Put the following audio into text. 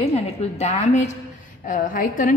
And it will damage, high current.